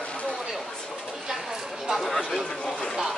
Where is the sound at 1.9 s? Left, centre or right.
Centre.